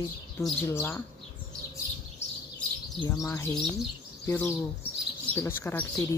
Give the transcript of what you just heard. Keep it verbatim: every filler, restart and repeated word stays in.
Do de lá e amarrei pelo, pelas características.